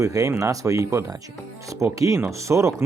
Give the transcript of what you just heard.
Гейм на своїй подачі. Спокійно 40.